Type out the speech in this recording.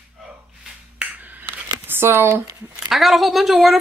So I got a whole bunch of water.